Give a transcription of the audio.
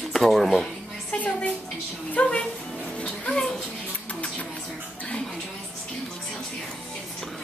Call her, Mom. Hi, Sophie. Sophie. Hi.